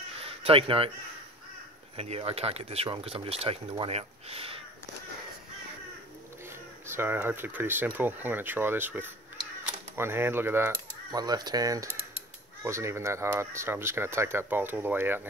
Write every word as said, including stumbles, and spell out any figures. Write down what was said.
Take note. And yeah, I can't get this wrong because I'm just taking the one out. So hopefully pretty simple. I'm gonna try this with one hand. Look at that. My left hand wasn't even that hard. So I'm just gonna take that bolt all the way out now.